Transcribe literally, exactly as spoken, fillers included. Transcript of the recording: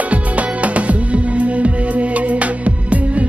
तुमने मेरे दिल।